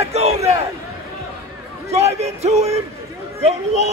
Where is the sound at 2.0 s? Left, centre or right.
Right.